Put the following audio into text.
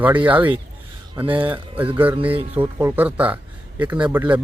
વાડી આવી અને અજગરની શોધખોળ કરતા એકને બદલે.